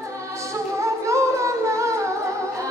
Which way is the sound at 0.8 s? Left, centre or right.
Right.